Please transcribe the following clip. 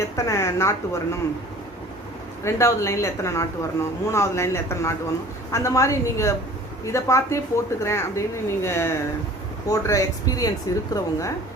எத்தனை நாட்டு வரணும், ரெண்டாவது லைனில் எத்தனை நாட்டு வரணும், மூணாவது லைனில் எத்தனை நாட்டு வரணும், அந்த மாதிரி நீங்கள் இதை பார்த்தே போட்டுக்கிறேன் அப்படின்னு நீங்கள் போடுற எக்ஸ்பீரியன்ஸ் இருக்கிறவங்க.